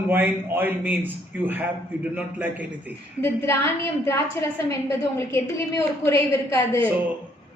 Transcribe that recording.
Wine, oil means you do not lack anything. இந்த திராணியம், திராட்சரசம் என்பது உங்களுக்கு எதுலையுமே ஒரு குறைவு இருக்காது. So